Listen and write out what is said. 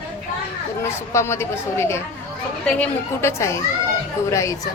पूर्ण सुपामध्ये बसवलेली आहे. फक्त हे मुकुटच आहे गौराईचं.